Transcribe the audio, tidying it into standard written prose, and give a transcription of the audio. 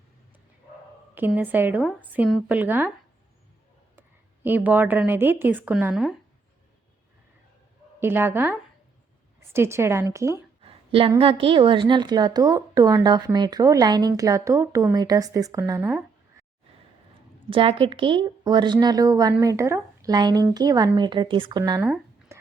కింద సైడు సింపుల్గా ఈ బార్డర్ అనేది తీసుకున్నాను ఇలాగా స్టిచ్ చేయడానికి. లంగాకి original cloth 2.5 metre, lining cloth 2 metres తీసుకున్నాను. జాకెట్కి ఒరిజినల్ 1 మీటరు, లైనింగ్కి 1 మీటర్ తీసుకున్నాను.